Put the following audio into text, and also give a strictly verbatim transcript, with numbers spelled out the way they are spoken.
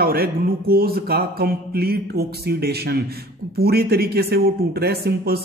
हो रहा है? ग्लूकोज का कंप्लीट ऑक्सीडेशन, पूरी तरीके से वो टूट रहा है सिंपल।